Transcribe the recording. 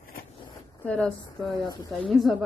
Teraz to ja tutaj nie za